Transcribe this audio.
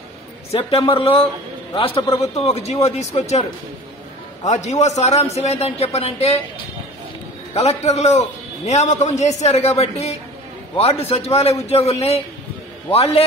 సెప్టెంబర్లో రాష్ట్ర ప్రభుత్వం ఒక జీవో తీసుకొచ్చారు. ఆ జీవో సారాంశం ఏంటంటే చెప్పనంటే, కలెక్టర్లు నియామకం చేశారు కాబట్టి వార్డు సచివాలయ ఉద్యోగుల్ని వాళ్లే.